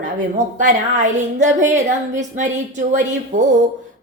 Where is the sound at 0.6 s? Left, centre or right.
Right.